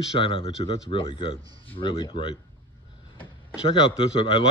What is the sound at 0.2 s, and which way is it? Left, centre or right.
Speech, left.